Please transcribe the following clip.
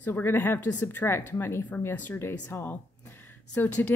So we're going to have to subtract money from yesterday's haul. So today